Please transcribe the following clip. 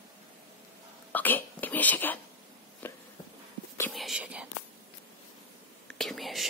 Okay, give me a second. Give me a second. Give me a second.